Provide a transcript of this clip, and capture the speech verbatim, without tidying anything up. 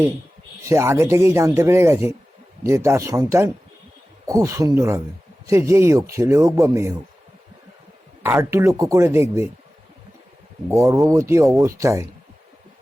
সে আগে থেকেই জানতে পেরে গেছে যে তার সন্তান খুব সুন্দর হবে, সে যেই হোক, ছেলে হোক বা মেয়ে হোক। আর একটু লক্ষ্য করে দেখবে, গর্ভবতী অবস্থায়।